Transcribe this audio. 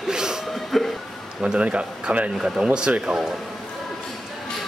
じゃあ何かカメラに向かって面白い顔を。